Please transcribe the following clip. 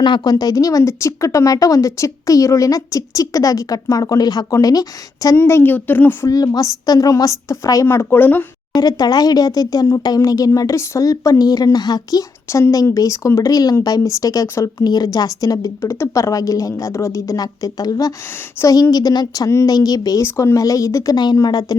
ಹಾಕ್ಕೊತಾ ಇದ್ದೀನಿ. ಒಂದು ಚಿಕ್ಕ ಟೊಮ್ಯಾಟೊ, ಒಂದು ಚಿಕ್ಕ ಈರುಳ್ಳಿನ ಚಿಕ್ಕ ಚಿಕ್ಕದಾಗಿ ಕಟ್ ಮಾಡ್ಕೊಂಡು ಇಲ್ಲಿ ಹಾಕ್ಕೊಂಡೇನಿ. ಚಂದಂಗಿ ಉತ್ತರ್ನು ಫುಲ್ ಮಸ್ತ್ ಅಂದ್ರೆ ಮಸ್ತ್ ಫ್ರೈ ಮಾಡ್ಕೊಳ್ಳೋನು. ಅಂದರೆ ತಳ ಹಿಡಿಯತೈತಿ ಅನ್ನೋ ಟೈಮ್ನಾಗ ಏನು ಮಾಡಿರಿ, ಸ್ವಲ್ಪ ನೀರನ್ನು ಹಾಕಿ ಚಂದಂಗೆ ಬೇಯಿಸ್ಕೊಂಬಿಡ್ರಿ. ಇಲ್ಲ ನಂಗೆ ಬೈ ಮಿಸ್ಟೇಕಾಗಿ ಸ್ವಲ್ಪ ನೀರು ಜಾಸ್ತಿನ ಬಿದ್ದುಬಿಡ್ತು, ಪರವಾಗಿಲ್ಲ, ಹೆಂಗಾದರೂ ಅದು ಇದನ್ನ ಆಗ್ತೈತಲ್ವ. ಸೊ ಹಿಂಗೆ ಇದನ್ನು ಚಂದಂಗಿ ಬೇಯಿಸ್ಕೊಂಡ್ಮೇಲೆ ಇದಕ್ಕೆ ನಾ ಏನು ಮಾಡತ್ತೀನಿ.